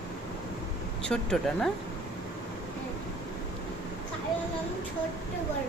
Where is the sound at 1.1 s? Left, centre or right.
Centre.